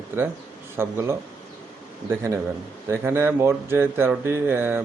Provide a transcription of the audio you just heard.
ক্ষেত্রে সবগুলো দেখে নেবেন। তো এখানে মোট যে 13টি।